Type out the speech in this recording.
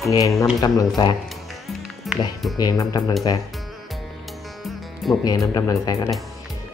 1.500 lần sạc. Đây, 1.500 lần sạc, 1.500 lần sạc ở đây.